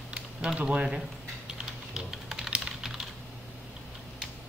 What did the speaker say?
그 다음 또 뭐 해야 돼요?